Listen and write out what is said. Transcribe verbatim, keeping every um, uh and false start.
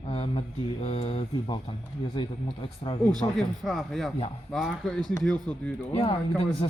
Eh, met die eh, wielbouten. Je zei dat moet extra wielbouten. Oh, zal ik even vragen, ja. Ja. Maar is niet heel veel duurder hoor. Maar ik kan Ja, ik denk even-